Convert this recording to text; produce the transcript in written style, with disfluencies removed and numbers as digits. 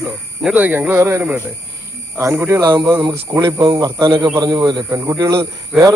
ഇങ്ങോട്ട് നോക്കി, ഞങ്ങൾ വേറെ കാര്യം പറയട്ടെ. ആൺകുട്ടികളാകുമ്പോൾ നമുക്ക് സ്കൂളിൽ പോകുമ്പോൾ വർത്താനൊക്കെ പറഞ്ഞു പോയില്ലേ, പെൺകുട്ടികൾ വേറെ.